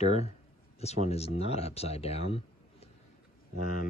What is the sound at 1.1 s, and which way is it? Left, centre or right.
Speech, left.